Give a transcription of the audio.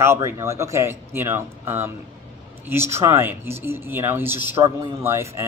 Calibrate, and you're like, okay, you know, he's trying. He's just struggling in life.